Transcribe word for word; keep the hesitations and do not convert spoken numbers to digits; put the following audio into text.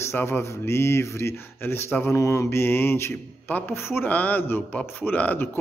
Estava livre, ela estava num ambiente. Papo furado, papo furado.